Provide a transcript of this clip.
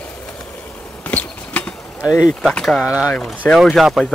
Eita caralho, mano. Você é o Japa.